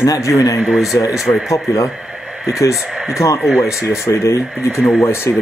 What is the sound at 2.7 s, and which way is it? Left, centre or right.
Speech, centre.